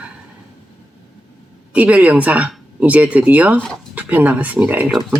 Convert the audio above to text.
띠별 영상 이제 드디어 2편 나왔습니다, 여러분.